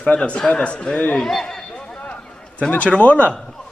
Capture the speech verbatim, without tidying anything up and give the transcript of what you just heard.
Федас, Федас, ей. Це не червона?